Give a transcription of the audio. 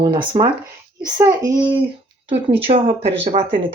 На смак. І все, і тут нічого переживати не